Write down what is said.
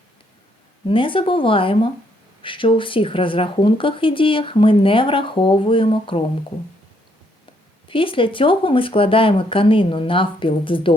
Не забуваємо, що у всіх розрахунках і діях ми не враховуємо кромку. Після цього ми складаємо тканину навпіл вздовж.